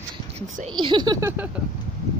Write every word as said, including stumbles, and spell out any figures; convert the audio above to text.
You can see.